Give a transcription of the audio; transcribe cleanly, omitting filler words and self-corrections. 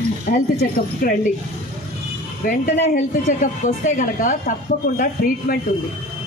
Health చెకప్కి రండి. వెంటనే health చెకప్కి వస్తే కనుక తప్పకుండా ట్రీట్మెంట్ ఉంది.